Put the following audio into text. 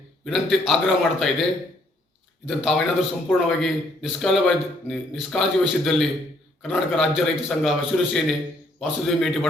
ವಿನಂತಿ ಆಗ್ರಹ ಮಾಡ್ತಾ ಇದೆ. ಇದನ್ನು ತಾವೇನಾದರೂ ಸಂಪೂರ್ಣವಾಗಿ ನಿಷ್ಕಾಳಜಿ ವಹಿಸಿದ್ದಲ್ಲಿ ಕರ್ನಾಟಕ ರಾಜ್ಯ ರೈತ ಸಂಘ, ಹಸಿರು ಸೇನೆ, ವಾಸುದೇವ ಮೇಟಿ.